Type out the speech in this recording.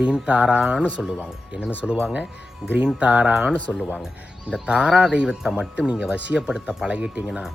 Green தாரான்னு சொல்லுவாங்க. என்னென்னு சொல்லுவாங்க? கிரீன் தாரான்னு சொல்லுவாங்க. இந்த தாரா தெய்வத்தை மட்டும் நீங்கள் வசியப்படுத்த பழகிட்டீங்கன்னா